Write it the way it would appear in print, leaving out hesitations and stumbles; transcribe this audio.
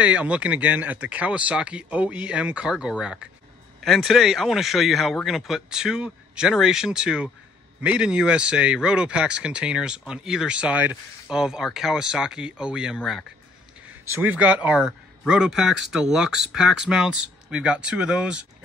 Today I'm looking again at the Kawasaki OEM cargo rack. And today I want to show you how we're going to put two Generation 2 made in USA Rotopax containers on either side of our Kawasaki OEM rack. So we've got our Rotopax Deluxe Pax mounts. We've got two of those.